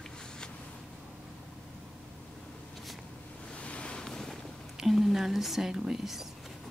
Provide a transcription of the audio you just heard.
And another sideways.